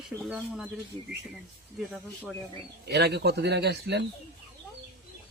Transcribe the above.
সেগুলো আমি ওনাদের দিয়ে দিয়েছিলাম, দিয়ে তারপর পরে আবার। এর আগে কতদিন আগে আসছিলেন?